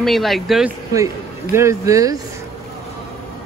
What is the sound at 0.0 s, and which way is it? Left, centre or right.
A man's voice, centre.